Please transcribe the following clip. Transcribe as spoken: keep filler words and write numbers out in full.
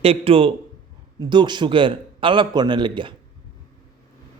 একটু দুঃখ সুখের আলাপ করানোর লেগা।